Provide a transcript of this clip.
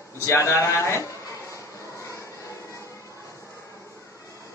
कुछ याद आ रहा है?